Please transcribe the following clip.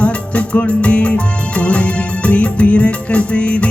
காத்து கொண்டீர், குறைவின்றி பிறக்க செய்தீர்.